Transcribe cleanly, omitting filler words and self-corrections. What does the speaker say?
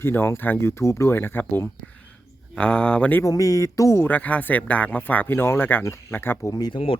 พี่น้องทาง YouTube ด้วยนะครับผม วันนี้ผมมีตู้ราคาเสบดากมาฝากพี่น้องแล้วกันนะครับผมมีทั้งหมด